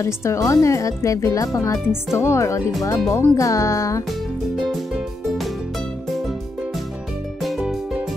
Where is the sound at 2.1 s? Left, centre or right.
Left.